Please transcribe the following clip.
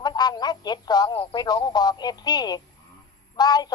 มันอั้นนะ 72 ไปหลงบอกเอฟซี บ่าย